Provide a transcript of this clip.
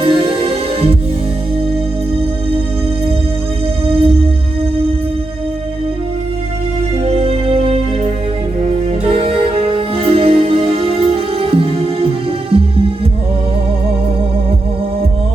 (no speech)